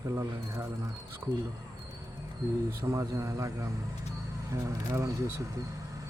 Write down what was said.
పిల్లల హేళన స్కూల్లో. ఈ సమాజం ఎలాగ హేళన చేసిద్ది.